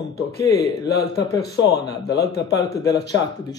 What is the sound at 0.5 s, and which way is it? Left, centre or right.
Speech, left.